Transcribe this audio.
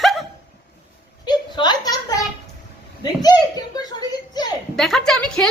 শয়তান দেখ, দেখছিস কেমন করে সরিয়ে দিচ্ছে। দেখাচ্ছে আমি।